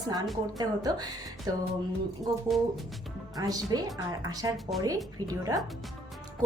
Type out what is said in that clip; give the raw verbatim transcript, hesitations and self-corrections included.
স্নান করতে হতো। তো গপু আসবে, আর আসার পরে ভিডিওটা।